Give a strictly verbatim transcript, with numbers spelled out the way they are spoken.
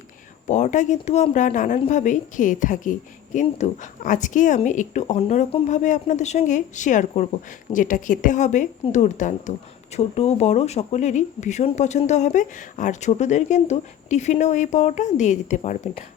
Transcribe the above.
পরোটা কিন্তু আমরা নানানভাবেই খেয়ে থাকি, কিন্তু আজকে আমি একটু অন্যরকমভাবে আপনাদের সঙ্গে শেয়ার করব, যেটা খেতে হবে দুর্দান্ত। ছোট বড় সকলেরই ভীষণ পছন্দ হবে, আর ছোটদের কিন্তু টিফিনেও এই পরোটা দিয়ে দিতে পারবেন।